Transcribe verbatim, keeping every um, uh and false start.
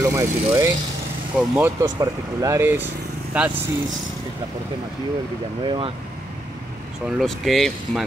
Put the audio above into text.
Loma de Siloé, con motos particulares, taxis, el transporte masivo del Villanueva, son los que